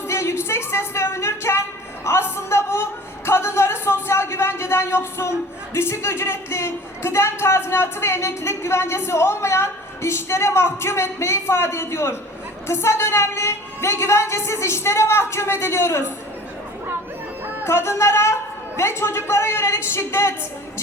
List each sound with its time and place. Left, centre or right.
0.1 s music: left
2.0 s a sound: left
5.7 s speech: left
17.6 s speech: left